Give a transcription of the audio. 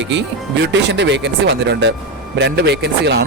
ബ്യൂട്ടീഷ്യന്റെ vacancy വന്നിട്ടുണ്ട്. രണ്ട് വേക്കൻസികളാണ്.